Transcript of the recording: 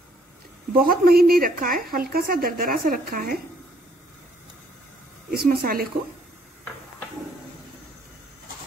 बहुत महीन नहीं रखा है, हल्का सा दरदरा सा रखा है इस मसाले को।